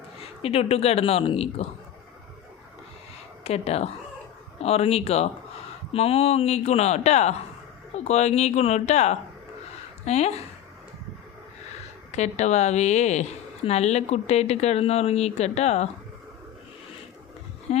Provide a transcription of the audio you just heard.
ഈ ടുട്ടു കിടന്നുറങ്ങിക്കോ കേട്ടോ, ഉറങ്ങിക്കോ. മമ്മ ഉറങ്ങിക്കണോ കേട്ടോ, കുഴങ്ങിക്കണോ കേട്ടോ. കേട്ടോ വാവേ, നല്ല കുട്ടിയായിട്ട് കിടന്നുറങ്ങിക്കട്ടോ.